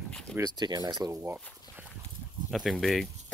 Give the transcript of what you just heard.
We're just taking a nice little walk. Nothing big.